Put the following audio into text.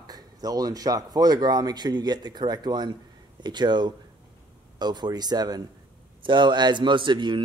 The Ohlins shock for the Grom, make sure you get the correct one, HO047. So as most of you